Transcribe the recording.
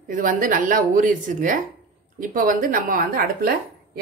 இது வந்து நல்லா ஊறிடுச்சுங்க. இப்போ வந்து நம்ம வந்து அடுப்பில்